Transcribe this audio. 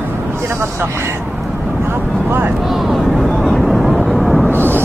見てなかった。やばい。